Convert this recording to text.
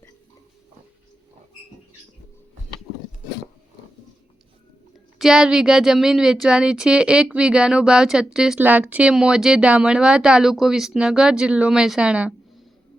4 વીઘા જમીન વેચવાની છે. એક વીઘાનો ભાવ 36 લાખ છે. મોજે ધામણવા, તાલુકો વિસનગર, જિલ્લો મહેસાણા.